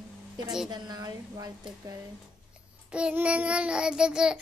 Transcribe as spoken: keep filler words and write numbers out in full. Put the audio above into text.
பிறந்த நாள் வாழ்த்துக்கள். பிறந்த நாள் வாழ்த்துக்கள்.